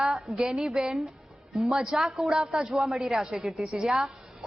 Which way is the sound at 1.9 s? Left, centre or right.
Centre.